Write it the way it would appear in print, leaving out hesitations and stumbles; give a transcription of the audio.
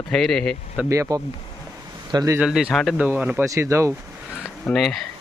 થઈ રહે તો બે પંપ જલ્દી જલ્દી છાંટી દઉં અને પછી જઉં અને.